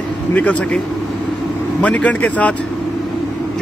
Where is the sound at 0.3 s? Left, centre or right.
Centre.